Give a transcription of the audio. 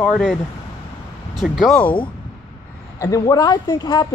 Started to go. And then what I think happened